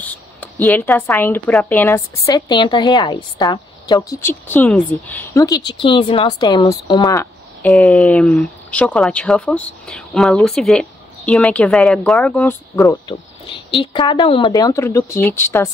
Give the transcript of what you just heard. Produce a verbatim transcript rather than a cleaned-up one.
E ele tá saindo por apenas setenta reais, tá? Que é o kit quinze. No kit quinze nós temos uma é, Chocolate Ruffles, uma Lucy V e uma Echeveria Gorgons Grotto. E cada uma dentro do kit tá